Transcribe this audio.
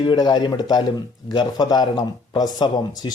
കാര്യമെടുത്താലും ഗർഭധാരണം, പ്രസവം,